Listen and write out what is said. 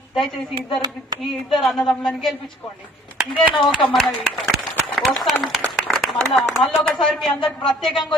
దయచేసి ఈ ఇద్దరు అన్నదమ్ములను గెలిపించుకోండి. ఇదే నా ఒక మనవి. వస్తాను మళ్ళీ ఒకసారి మీ అందరికి ప్రత్యేకంగా.